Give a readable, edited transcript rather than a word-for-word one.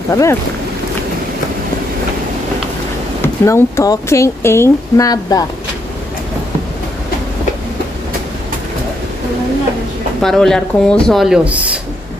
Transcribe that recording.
Tá aberto. Não toquem em nada. Para olhar com os olhos.